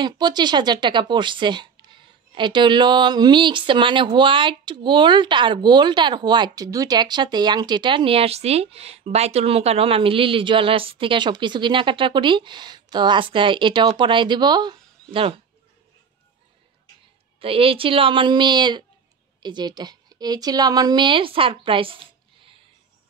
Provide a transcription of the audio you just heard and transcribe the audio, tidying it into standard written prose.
25,000 টাকা পড়ছে। এটা হলো মিক্স, মানে হোয়াইট গোল্ড আর গোল্ড আর হোয়াইট দুইটা একসাথে এই আংটিটা নিয়ে আসছি বাইতুল মোকাররম। আমি লিলি জুয়েলার্স থেকে সব কিছু কেনাকাটা করি, তো আজকে এটাও পরাই দিব। ধরো, তো এই ছিল আমার মেয়ের, এই যে এটা, এই ছিল আমার মেয়ের সারপ্রাইজ।